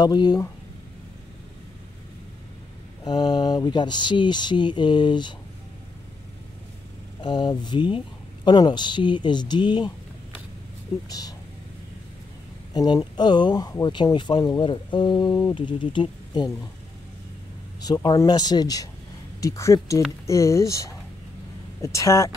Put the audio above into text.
W. We got a C. C is V. Oh, no, no. C is D. Oops. And then O. Where can we find the letter O? Do, do, do, do, N. So our message decrypted is attack.